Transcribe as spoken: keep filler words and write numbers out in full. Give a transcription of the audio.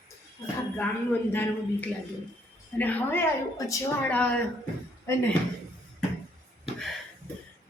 આખા ગામનું અંધારું બીક લાગે અને હવે આવ્યું અજવાળા અને.